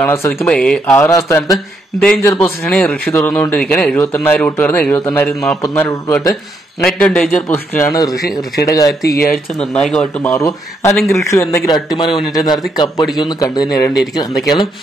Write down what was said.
കാണാൻ സാധിക്കുമ്പോൾ ആറാം സ്ഥാനത്ത് ഡേഞ്ചർ പൊസിഷനെ ഋഷി തുടർന്നുകൊണ്ടിരിക്കുകയാണ്. 78,000 വോട്ട് കടന്ന് 78,044 വോട്ടുമായിട്ട് ഏറ്റവും ഡേഞ്ചർ പൊസിഷനാണ് ഋഷി. ഋഷിയുടെ കാര്യത്തിൽ ഈ ആഴ്ച നിർണായകമായിട്ട് മാറുമോ, അല്ലെങ്കിൽ ഋഷി എന്തെങ്കിലും അട്ടിമറി മുന്നേറ്റം നടത്തി കപ്പടിക്കുമെന്ന് കണ്ടു തന്നെ അറിയേണ്ടിയിരിക്കും. എന്തൊക്കെയാണ്.